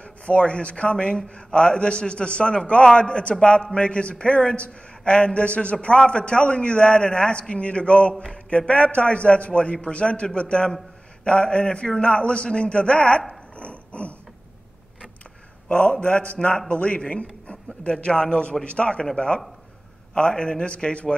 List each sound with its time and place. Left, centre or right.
0.0 s speech: left
13.3 s dog: left
15.7 s a man's voice: left